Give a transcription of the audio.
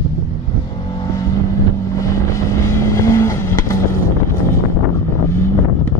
(no speech)